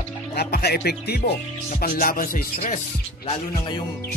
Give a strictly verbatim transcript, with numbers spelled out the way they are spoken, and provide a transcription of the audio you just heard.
Napaka-epektibo na panlaban sa stress, lalo na ngayong